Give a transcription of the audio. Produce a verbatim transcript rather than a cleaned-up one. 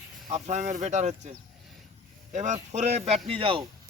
আফরাহিমের better হচ্ছে। এবার ফোরে ব্যাট নিয়ে যাও।